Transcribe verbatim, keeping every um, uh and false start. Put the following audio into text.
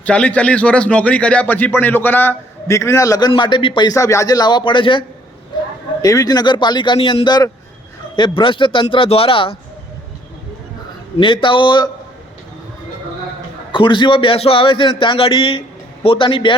ચાલીસ ચાલીસ વર્ષ નોકરી કર્યા પછી પણ એ લોકોના દીકરીના લગ્ન માટે બી પૈસા વ્યાજે લાવવા પડે છે. એવી જ નગરપાલિકાની અંદર એ ભ્રષ્ટ તંત્ર દ્વારા નેતાઓ ખુરશીમાં બેસવા આવે છે ને ત્યાં ગાડી પોતાની બે.